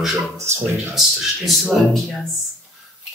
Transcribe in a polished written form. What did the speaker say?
Schon ein Cluster stehen. Das war Und Bias.